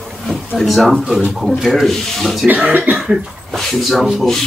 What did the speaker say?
Example and compare it, material example.